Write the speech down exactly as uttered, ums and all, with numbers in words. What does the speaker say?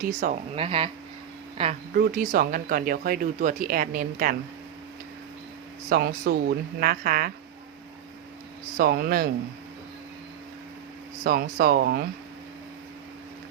ที่สองนะคะ อ่ะ รูดที่สองกันก่อนเดี๋ยวค่อยดูตัวที่แอดเน้นกัน สองศูนย์นะคะ สองหนึ่ง สองสอง